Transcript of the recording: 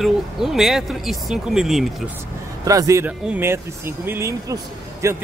1 metro e 5 milímetros. Traseira 1 metro e 5 milímetros. Dianteira.